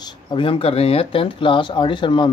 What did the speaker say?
अभी हम कर रहे हैं 10th class RD Sharma.